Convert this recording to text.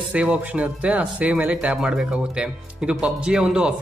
Save option ಇರುತ್ತೆ, ಆ save ಮೇಲೆ ಟ್ಯಾಪ್ ಮಾಡಬೇಕಾಗುತ್ತೆ. ಇದು ಪಬ್ಜಿಯ ಒಂದು.